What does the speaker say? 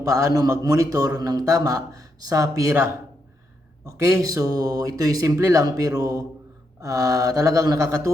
Paano mag-monitor ng tama sa pira. Okay, so ito'y simple lang pero talagang nakakatulong.